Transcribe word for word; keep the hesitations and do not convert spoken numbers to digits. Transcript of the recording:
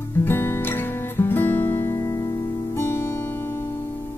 (no speech)